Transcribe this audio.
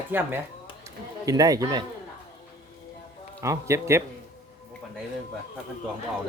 เทียมไหม กินได้กินได้ เอาเก็บเก็บ บ่ปานใดเลยว่ะถ้าคันจองบ่เอาเลย